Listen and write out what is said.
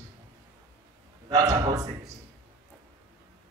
That's a concept.